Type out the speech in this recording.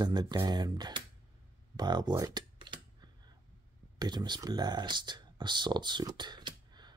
And the Damned, Bile Blight, Bituminous Blast, Assault Suit.